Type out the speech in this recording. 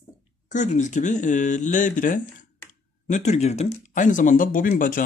Gördüğünüz gibi L1'e nötr girdim. Aynı zamanda bobin bacağı.